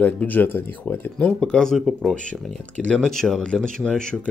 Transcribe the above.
Бюджета не хватит. Но показываю попроще монетки. Для начала, для начинающего.